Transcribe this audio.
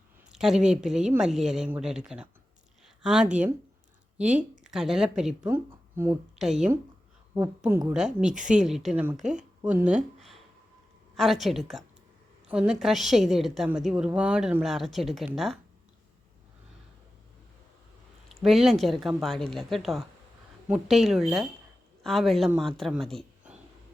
കറിവേപ്പിലയും മല്ലിയിലയും കൂടെ എടുക്കണം. ആദ്യം ഈ കടലപ്പരിപ്പും മുട്ടയും ഉപ്പും കൂടെ മിക്സിയിലിട്ട് നമുക്ക് ഒന്ന് അരച്ചെടുക്കാം. ഒന്ന് ക്രഷ് ചെയ്തെടുത്താൽ മതി, ഒരുപാട് നമ്മൾ അരച്ചെടുക്കണ്ട. വെള്ളം ചേർക്കാൻ പാടില്ല കേട്ടോ. മുട്ടയിലുള്ള ആ വെള്ളം മാത്രം മതി.